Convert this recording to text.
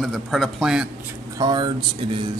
One of the Predaplant cards. It is